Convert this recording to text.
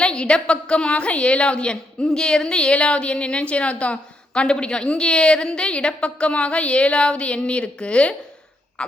இடப்பக்கமாக ஏழாவது எண். இங்கே இருந்து ஏழாவது எண் என்னன்னு செய்யணும் அர்த்தம் கண்டுபிடிக்கணும். இங்கே இருந்து இடப்பக்கமாக ஏழாவது எண்ணிற்கு.